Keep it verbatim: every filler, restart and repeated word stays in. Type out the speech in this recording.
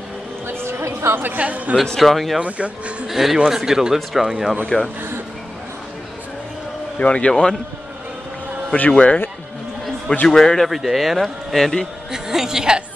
Live Strong yarmulke. Live Strong yarmulke? Andy wants to get a Live Strong yarmulke. You want to get one? Would you wear it? Would you wear it every day, Anna? Andy? Yes.